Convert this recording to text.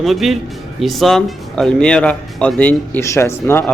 Автомобіль Nissan Almera 1.6 на